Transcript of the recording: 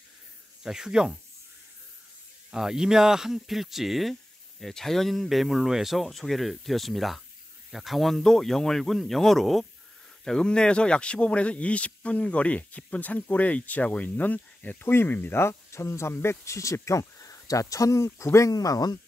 자, 휴경 임야 한 필지 자연인 매물로 해서 소개를 드렸습니다. 자, 강원도 영월군 영월읍, 자, 읍내에서 약 15분에서 20분 거리 깊은 산골에 위치하고 있는 토임입니다. 1370평, 자, 1900만원.